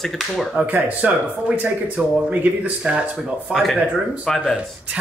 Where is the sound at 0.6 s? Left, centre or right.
Right.